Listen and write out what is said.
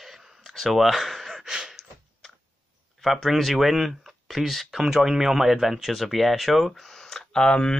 So if that brings you in, please come join me on my adventures of the Airshow.